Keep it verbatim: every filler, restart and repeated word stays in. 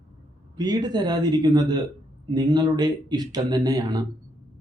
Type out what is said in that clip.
വീട് തരാതിരിക്കുന്നത് നിങ്ങളുടെ ഇഷ്ടം തന്നെയാണ്.